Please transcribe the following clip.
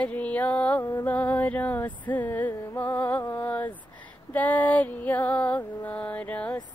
Deryalara sığmaz, deryalara.